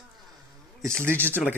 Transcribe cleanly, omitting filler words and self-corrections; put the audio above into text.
It's legitimate, like.